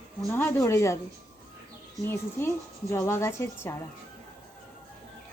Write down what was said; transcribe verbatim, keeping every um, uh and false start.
মনে হয় ধরে যাবে। নিয়ে এসেছি জবা গাছের চারা।